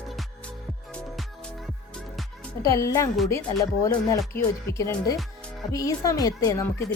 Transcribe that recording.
എന്നിട്ടെല്ലാം കൂടി നല്ലപോലെ ഒന്ന് ഇളക്കി യോജിപ്പിക്കുന്നുണ്ട്. അപ്പോൾ ഈ സമയത്ത് നമുക്കിതിൽ